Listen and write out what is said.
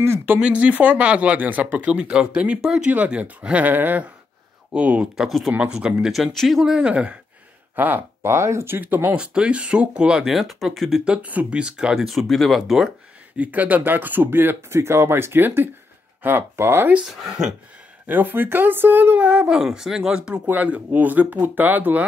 Tô meio desinformado lá dentro, sabe? Porque eu até me perdi lá dentro. É. Tá acostumado com os gabinetes antigos, né, galera? Rapaz, eu tive que tomar uns 3 sucos lá dentro, porque de tanto subir escada e de subir elevador, e cada andar que eu subia ficava mais quente. Rapaz, eu fui cansando lá, mano. Esse negócio de procurar os deputados lá.